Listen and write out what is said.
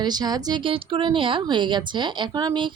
সাহায্যে গ্রেট করে নেওয়া হয়ে গেছে। এখন আমি